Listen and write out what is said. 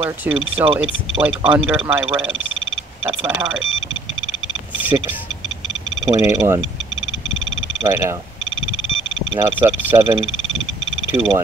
Tube, so it's like under my ribs. That's my heart. 6.81 right now. Now it's up 7.21.